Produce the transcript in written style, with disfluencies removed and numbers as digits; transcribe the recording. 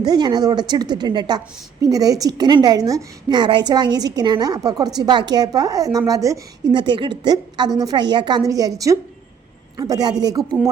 ഞാനത് ഉടച്ചെടുത്തിട്ടുണ്ട് കേട്ടോ. പിന്നെ ഇതേ ചിക്കൻ ഉണ്ടായിരുന്നു, ഞായറാഴ്ച വാങ്ങിയ ചിക്കനാണ്. അപ്പോൾ കുറച്ച് ബാക്കിയായപ്പോൾ നമ്മളത് ഇന്നത്തേക്ക് എടുത്ത് അതൊന്ന് ഫ്രൈ ആക്കാമെന്ന് വിചാരിച്ചു. അപ്പോൾ അത് അതിലേക്ക് ഉപ്പും.